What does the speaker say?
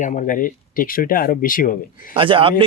আমার গাড়ি টেকসইটা আরো বেশি হবে। আচ্ছা, আপনি।